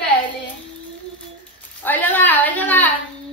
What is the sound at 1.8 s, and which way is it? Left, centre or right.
A woman's voice, centre.